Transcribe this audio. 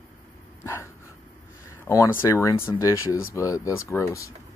I want to say rinse and dishes, but that's gross.